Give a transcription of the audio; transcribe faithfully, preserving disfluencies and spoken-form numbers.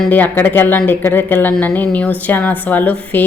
అక్కడికి వెళ్ళండి, ఇక్కడికి వెళ్ళండి అని న్యూస్ ఛానల్స్ వాళ్ళు ఫేక్.